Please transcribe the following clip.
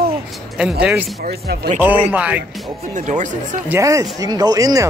And there's cars have like, oh my! Open the doors and stuff? Yes, you can go in them.